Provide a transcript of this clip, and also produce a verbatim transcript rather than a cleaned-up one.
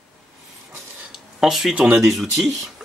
Ensuite, on a des outils.